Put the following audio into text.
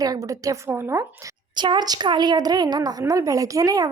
ಆಗಿಬಿಡುತ್ತೆ phone. Charge ಖಾಲಿ ಆದರೆ ಇನ್ನು ನಾರ್ಮಲ್ ಬೆಳಗ್ಗೆನೇ.